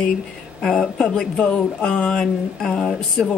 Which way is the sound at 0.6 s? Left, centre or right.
Centre.